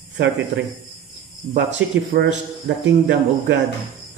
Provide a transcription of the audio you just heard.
33. But seek ye first the kingdom of God.